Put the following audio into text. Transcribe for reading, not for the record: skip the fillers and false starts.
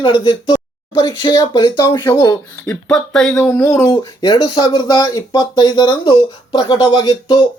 ನಡೆದಿತ್ತು. ಪರೀಕ್ಷೆಯ ಫಲಿತಾಂಶವು 25-3-2025ರಂದು ಪ್ರಕಟವಾಗಿತ್ತು.